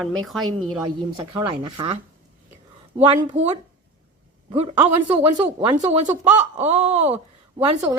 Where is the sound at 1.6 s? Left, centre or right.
Centre.